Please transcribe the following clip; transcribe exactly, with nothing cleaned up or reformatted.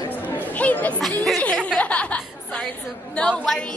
Hey, Bestie. Sorry to No worries.